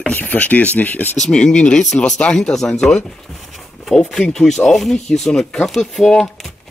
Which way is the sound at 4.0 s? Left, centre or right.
Centre.